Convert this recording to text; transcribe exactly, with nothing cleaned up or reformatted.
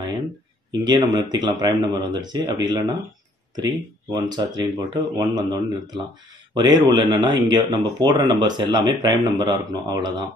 Nine. இங்கேயே நம்ம நிறுத்திக்கலாம், prime number வந்துடுச்சு. அப்படி இல்லைன்னா three one sir த்ரீன்னு போட்டு ஒன் வந்தோடனே நிறுத்தலாம். ஒரே ரூல் என்னென்னா, இங்கே நம்ம போடுற நம்பர்ஸ் எல்லாமே ப்ரைம் நம்பராக இருக்கணும், அவ்வளோதான்.